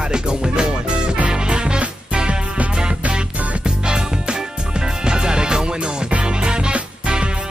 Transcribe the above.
Got it going on. I got it going on.